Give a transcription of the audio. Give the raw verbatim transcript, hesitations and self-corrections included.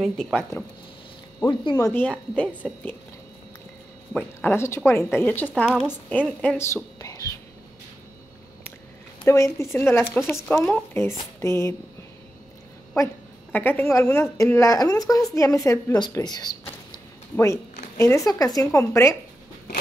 Veinticuatro, último día de septiembre. Bueno, a las ocho cuarenta y ocho estábamos en el súper. Te voy a ir diciendo las cosas como, este, bueno, acá tengo algunas, la, algunas cosas ya me sé los precios. Voy, en esta ocasión compré